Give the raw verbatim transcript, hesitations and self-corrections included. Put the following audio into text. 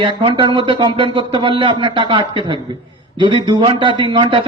এক ঘন্টার মধ্যে কমপ্লেন করতে পারলে আপনার টাকা আটকে থাকবে। যদি দু ঘন্টা, তিন ঘন্টা।